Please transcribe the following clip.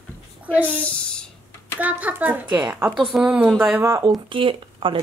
これがパパの。オッケー。あとその問題は大きいあれ。